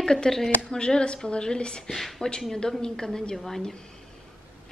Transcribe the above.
Некоторые уже расположились очень удобненько на диване.